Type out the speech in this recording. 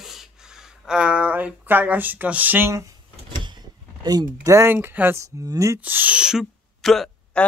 Kijk als je kan zien. Ik denk het niet super.